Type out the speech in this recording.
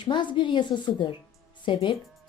Bir yasasıdır. Sebep.